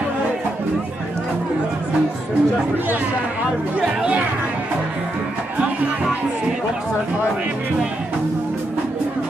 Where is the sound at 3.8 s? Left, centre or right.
Centre.